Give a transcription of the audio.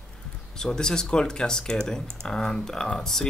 So this is called cascading, and it's